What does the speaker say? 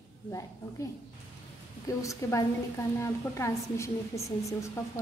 watt. Okay, उसके बाद में निकालना है आपको ट्रांसमिशन एफिशिएंसी। उसका।